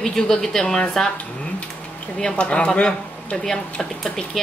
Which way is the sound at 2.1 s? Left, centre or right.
Centre.